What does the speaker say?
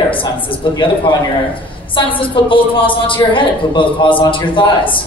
Simon says put the other paw on your arm. Simon says put both paws onto your head, put both paws onto your thighs.